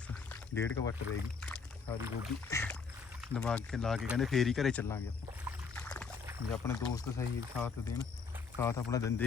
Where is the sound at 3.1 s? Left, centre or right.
Centre.